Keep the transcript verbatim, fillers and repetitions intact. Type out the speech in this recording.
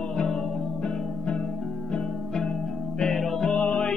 Pero voy.